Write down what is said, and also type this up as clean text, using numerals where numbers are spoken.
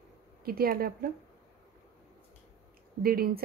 किती आलं आपलं? 1.5 इंच.